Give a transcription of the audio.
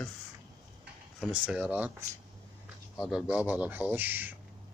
5 سيارات. هذا الباب، هذا الحوش.